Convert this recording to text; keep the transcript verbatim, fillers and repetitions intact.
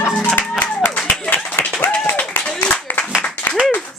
Woo!